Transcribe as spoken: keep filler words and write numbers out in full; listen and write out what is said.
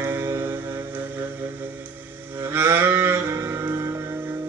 (no speech)